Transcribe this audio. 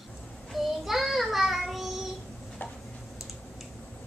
Here you go, Mommy.